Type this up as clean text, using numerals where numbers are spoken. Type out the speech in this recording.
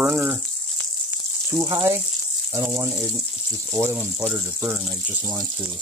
Burner too high. I don't want this oil and butter to burn. I just want to